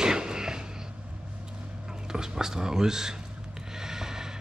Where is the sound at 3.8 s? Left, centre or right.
Centre.